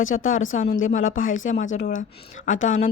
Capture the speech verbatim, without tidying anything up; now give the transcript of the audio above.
आता आरसा आणून दे, मला पाहायचा आहे माझा डोळा. आता अनंत.